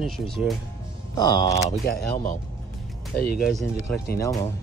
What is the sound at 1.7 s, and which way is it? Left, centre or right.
Speech, left.